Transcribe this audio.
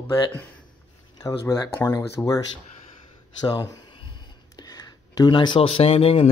Bit. That was where that corner was the worst. So do a nice little sanding and